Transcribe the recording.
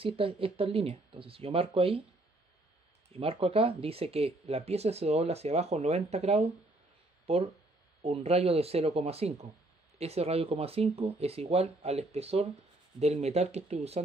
Estas líneas. Entonces, si yo marco ahí y marco acá, dice que la pieza se dobla hacia abajo 90 grados por un radio de 0,5. Ese radio 0,5 es igual al espesor del metal que estoy usando.